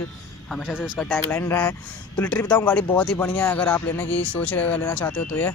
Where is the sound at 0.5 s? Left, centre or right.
Centre.